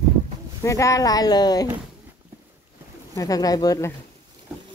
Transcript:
ไม่ได้อะไรเลย ไปทางใดเบิดเลย